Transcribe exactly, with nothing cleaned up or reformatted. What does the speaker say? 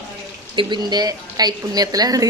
ടിബിന്റെ കൈപുണ്യത്തിലാണ്.